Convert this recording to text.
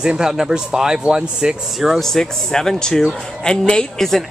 Impound number's 516-0672, and Nate is an